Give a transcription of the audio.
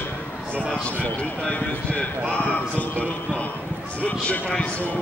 Zobaczmy, tutaj będzie bardzo trudno. Zwróćcie Państwo.